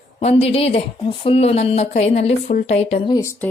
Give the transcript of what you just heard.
ಒಂದು ಇಡೀ ಇದೆ ಫುಲ್ಲು ನನ್ನ ಕೈನಲ್ಲಿ ಫುಲ್ ಟೈಟ್ ಅಂದರೆ ಇಷ್ಟು.